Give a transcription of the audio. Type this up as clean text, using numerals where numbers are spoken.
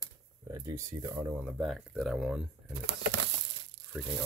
But I do see the auto on the back that I won, and it's freaking